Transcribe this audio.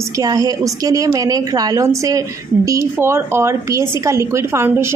किया है। उसके लिए मैंने क्रायोलान से D4 और PSC का लिक्विड फाउंडेशन।